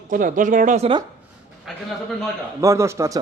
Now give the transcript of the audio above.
কত, 10-12টা আছে না? এখানে আছে আপনার 9টা। 9-10টা, আচ্ছা।